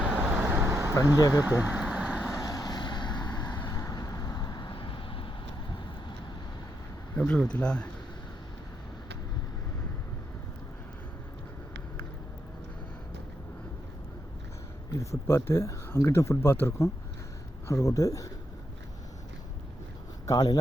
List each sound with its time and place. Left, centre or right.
0.0 s vehicle: centre
0.4 s vehicle: right
1.5 s speech: right
1.8 s vehicle: centre
2.3 s vehicle: left
3.8 s vehicle: left
7.2 s speech: centre
14.9 s speech: left
17.7 s speech: left
20.2 s speech: left